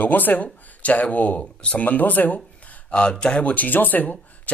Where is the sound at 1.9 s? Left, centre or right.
Left.